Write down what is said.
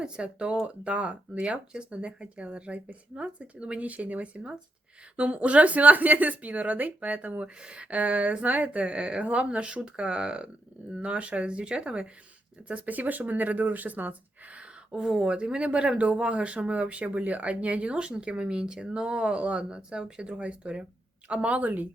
То да, но я, чесно, не хотела рожать 18, ну, мені ще й не 18. Ну, уже в 17 я не успію родить, поэтому, знаєте, главна шутка наша з дівчатами — це спасибо, що ми не родили в 16. Вот. І ми не беремо до уваги, що ми вообще були одни одиношеньки в моменті, но ладно, це вообще друга історія. А мало ли.